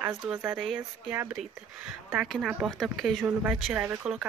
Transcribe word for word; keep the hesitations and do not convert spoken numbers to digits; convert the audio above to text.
As duas areias e a brita. Tá aqui na porta porque Júnior vai tirar e vai colocar.